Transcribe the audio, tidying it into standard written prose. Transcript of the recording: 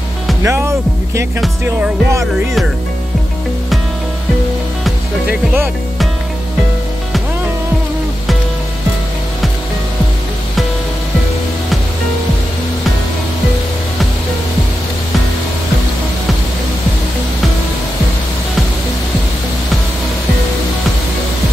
No, you can't come steal our water either. Let's go take a look. Oh.